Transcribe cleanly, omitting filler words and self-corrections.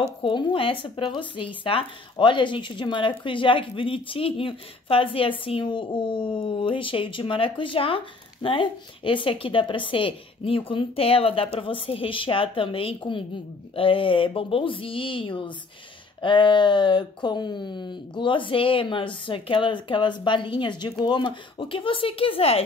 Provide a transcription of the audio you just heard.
Como essa pra vocês, tá? Olha, gente, o de maracujá, que bonitinho. Fazer assim o recheio de maracujá, né? Esse aqui dá pra ser ninho com Nutella, dá pra você rechear também com bombonzinhos, com guloseimas, aquelas balinhas de goma, o que você quiser.